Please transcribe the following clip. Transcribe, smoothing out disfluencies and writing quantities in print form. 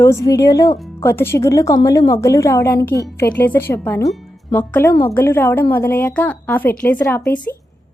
రోజు వీడియోలో కొత్త చిగుర్లు, కొమ్మలు, మొగ్గలు రావడానికి ఫెర్టిలైజర్ చెప్పాను. మొక్కలో మొగ్గలు రావడం మొదలయ్యాక ఆ ఫెర్టిలైజర్ ఆపేసి.